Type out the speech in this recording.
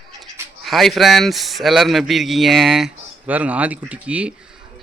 Hi friends, எல்லோரும் எப்படி இருக்கீங்க? பாருங்க, ஆதிக்குட்டிக்கு.